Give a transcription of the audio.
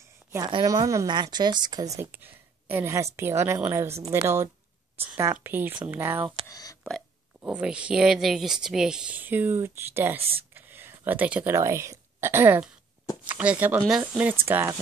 Yeah, and I'm on a mattress because, like, and it has pee on it when I was little. It's not pee from now. But over here, there used to be a huge desk, but they took it away. A couple of minutes ago, I